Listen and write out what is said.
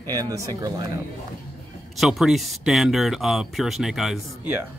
And the Synchro lineup. So pretty standard pure Snake Eyes. Yeah.